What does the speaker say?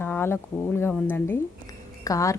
చాలా కూల్గా ఉందండి. కార్.